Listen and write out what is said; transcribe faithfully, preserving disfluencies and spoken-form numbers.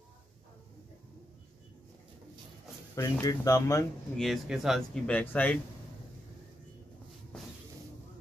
Printed दामन, ये इसके साथ इसकी बैक साइड।